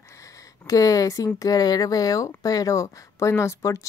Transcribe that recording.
que sin querer veo, pero pues no es por.